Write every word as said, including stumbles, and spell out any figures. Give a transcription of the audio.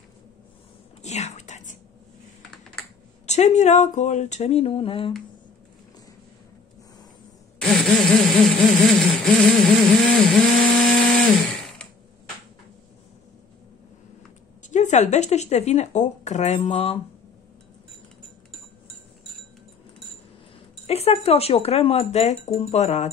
Ia uitați! Ce miracol, ce minune! El se albește și devine o cremă. Exact ca și o cremă de cumpărat.